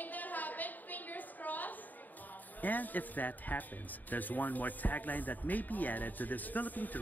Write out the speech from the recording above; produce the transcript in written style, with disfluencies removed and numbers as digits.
Make that happen, fingers crossed. And if that happens, there's one more tagline that may be added to this Philippine.